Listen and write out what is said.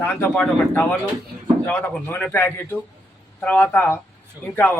దాంతోపాటు ఒక టవలు, తర్వాత ఒక నూనె ప్యాకెటు, తర్వాత ఇంకా.